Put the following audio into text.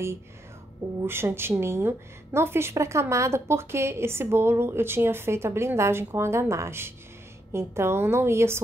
O chantininho. Não fiz pré-camada porque esse bolo eu tinha feito a blindagem com a ganache. Então, não ia.